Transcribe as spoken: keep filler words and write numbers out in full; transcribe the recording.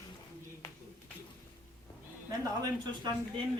Ben de alayım çocuklarımı gideyim mi?